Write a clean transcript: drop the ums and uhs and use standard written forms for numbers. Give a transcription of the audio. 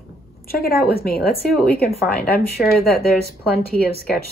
Check it out with me. Let's see what we can find. I'm sure that there's plenty of sketch